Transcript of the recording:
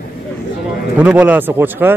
Buni bolasi qo'chqor.